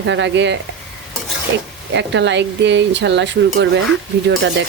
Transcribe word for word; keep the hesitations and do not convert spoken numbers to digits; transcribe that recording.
দেখার আগে একটা লাইক দিয়ে ইনশাল্লাহ শুরু করবেন ভিডিওটা দেখা।